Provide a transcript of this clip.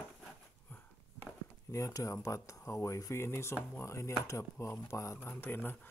Ini ada 4 WiFi, ini semua, ini ada 4 antena.